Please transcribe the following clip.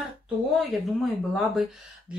То, я думаю, была бы для